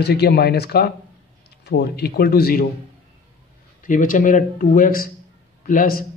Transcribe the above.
से किया माइनस का 4 इक्वल टू 0। तो ये बच्चा मेरा 2x plus.